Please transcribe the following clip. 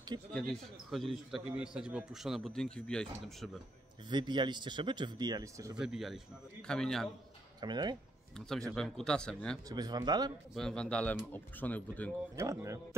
Kiedyś wchodziliśmy w takie miejsca, gdzie były opuszczone budynki, wbijaliśmy tam szyby. Wybijaliście szyby, czy wbijaliście szyby? Wybijaliśmy. Kamieniami. Kamieniami? No co myślałem, byłem kutasem, nie? Czy byłeś wandalem? Byłem wandalem opuszczonych budynków. Nieładnie.